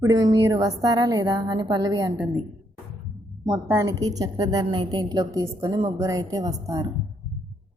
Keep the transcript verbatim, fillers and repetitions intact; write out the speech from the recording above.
ఇప్పుడు మీరు వస్తారా లేదా అని పల్లవి అంటుంది. మొత్తానికి చక్రధర్ని అయితే ఇంట్లోకి తీసుకొని ముగ్గురు అయితే వస్తారు.